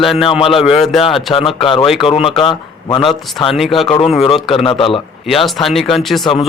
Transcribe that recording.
यांनी आम्हाला वेळ द्या, अचानक कारवाई करू नका म्हणत स्थानिकाकडून विरोध करण्यात आला. या स्थानिकांची समजूत.